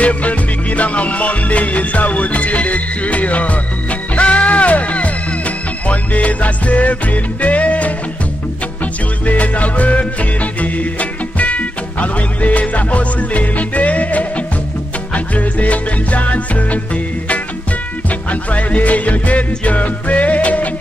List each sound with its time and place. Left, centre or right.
0.0 s music: left
9.2 s music: left